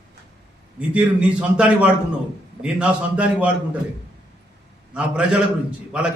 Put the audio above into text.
నీ తీరు నీ సొంతానికి వాడుకున్నావు, నేను నా సొంతానికి వాడుకుంటలేదు. నా ప్రజల గురించి వాళ్ళకి.